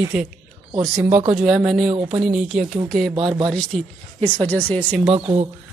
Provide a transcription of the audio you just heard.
थे। और सिम्बा को जो है मैंने ओपन ही नहीं किया क्योंकि बाहर बारिश थी, इस वजह से सिम्बा को।